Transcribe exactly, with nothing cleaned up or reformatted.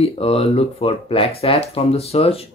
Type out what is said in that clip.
Uh, look for Plex app from the search.